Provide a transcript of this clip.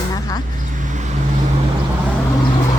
นะคะ